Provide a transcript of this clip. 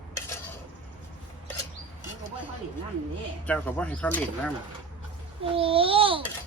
มันก็บ่ให้เขาเล่นน้ำนี่ เจ้าก็บ่ให้เขาเล่นน้ำ